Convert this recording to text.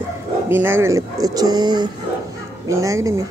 Vinagre, le eché vinagre.